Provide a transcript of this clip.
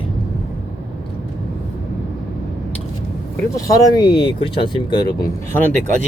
그래도 사람이 그렇지 않습니까, 여러분? 하는 데까지.